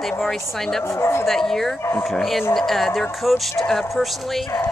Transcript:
They've already signed up for that year. Okay. And they're coached personally.